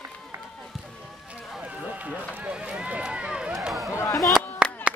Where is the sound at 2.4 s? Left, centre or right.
Right.